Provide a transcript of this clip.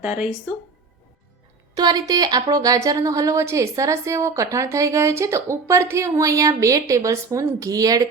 રહીશું. તો આ રીતે આપણો ગાજરનો હલવો છે સરસ એવો કઠણ થઈ ગયો છે. તો ઉપરથી હું અહીંયા 2 ટેબલ સ્પૂન ઘી એડ